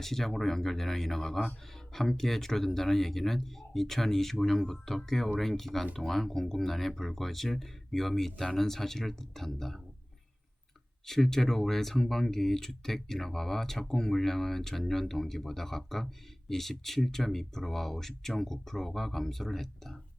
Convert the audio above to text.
시장으로 연결되는 인허가가 함께 줄어든다는 얘기는 2025년부터 꽤 오랜 기간 동안 공급난이 불거질 위험이 있다는 사실을 뜻한다. 실제로 올해 상반기 주택 인허가와 착공 물량은 전년 동기보다 각각 27.2%와 50.9%가 감소를 했다.